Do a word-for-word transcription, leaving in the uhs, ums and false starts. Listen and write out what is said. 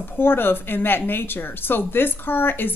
Supportive in that nature. So this card is